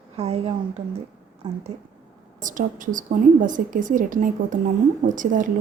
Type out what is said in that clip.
హాయిగా ఉంటుంది అంతే. బస్ స్టాప్ చూసుకొని బస్ ఎక్కేసి రిటర్న్ అయిపోతున్నాము. వచ్చేదారిలో.